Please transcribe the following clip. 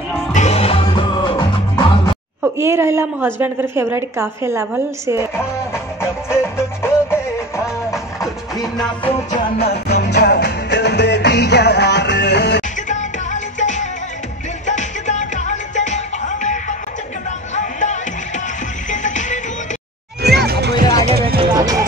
ଆଉ ଇଏ ରହିଲା ମୋ ହଜବେଣ୍ଡଙ୍କର ଫେଭରାଇଟ୍ କାଫେ ଲାଭଲ ସେ।